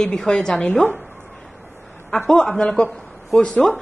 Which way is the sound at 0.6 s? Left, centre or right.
Left.